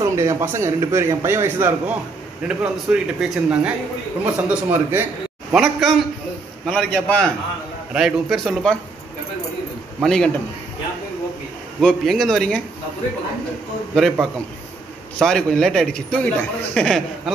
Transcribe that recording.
சொல்ல முடியாது. என் பசங்க ரெண்டு பேர், என் பையன் வயசு தான் இருக்கும். ரெண்டு பேரும் வந்து சூரியகிட்ட பேசியிருந்தாங்க. ரொம்ப சந்தோஷமாக இருக்குது. வணக்கம், நல்லா இருக்கியாப்பா? ரைட், உன் பேர் சொல்லுப்பா. மணிகண்டன். கோபி. எங்கேருந்து வரீங்க? துரைப்பாக்கம். சாரி, கொஞ்சம் லேட் ஆகிடுச்சு, தூங்கிட்டேன்.